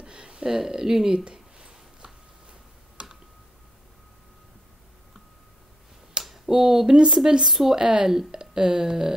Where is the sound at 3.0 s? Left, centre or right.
Right.